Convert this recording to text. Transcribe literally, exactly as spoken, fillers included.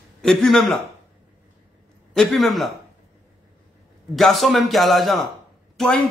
Et puis même là, et puis même là, garçon même qui a l'argent là, toi, une